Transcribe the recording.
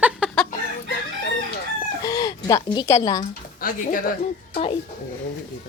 Gikan na. Ah, gikan na. Pai.